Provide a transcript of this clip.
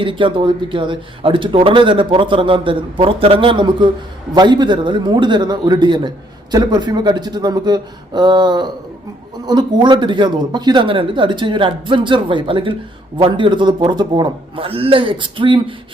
ഇരിക്കാൻ തോന്നിപ്പിക്കാതെ അടിച്ചിട്ട് ഉടനെ തന്നെ പുറത്തിറങ്ങാൻ നമുക്ക് വൈബ് തരുന്ന അല്ലെങ്കിൽ മൂഡ് തരുന്ന ഒരു DNA. ചില പെർഫ്യൂമൊക്കെ അടിച്ചിട്ട് നമുക്ക് ഒന്ന് കൂളായിട്ടിരിക്കാൻ തോന്നും. പക്ഷേ ഇതങ്ങനെയല്ല. ഇത് അടിച്ചു കഴിഞ്ഞാൽ ഒരു അഡ്വഞ്ചർ വൈബ്, അല്ലെങ്കിൽ വണ്ടി എടുത്തത് പുറത്ത് പോകണം, നല്ല എക്സ്ട്രീം.